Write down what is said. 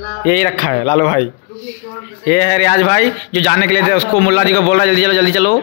यही रखा है लालू भाई। ये है रियाज भाई जो जाने के लिए उसको मुल्ला जी को बोल रहा है जल्दी चलो जल्दी चलो।